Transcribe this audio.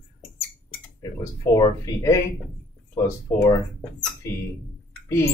It was 4 phi A plus 4 phi B.